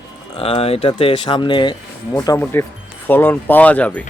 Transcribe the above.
এটাতে সামনে মোটামুটি ফলন পাওয়া যাবে।